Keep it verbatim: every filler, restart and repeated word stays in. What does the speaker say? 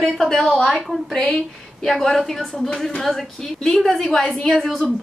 Preta dela lá e comprei. E agora eu tenho essas duas irmãs aqui, lindas, iguaizinhas. Eu uso.